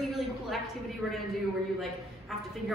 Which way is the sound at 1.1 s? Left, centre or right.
Centre.